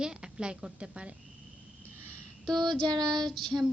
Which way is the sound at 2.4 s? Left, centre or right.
Centre.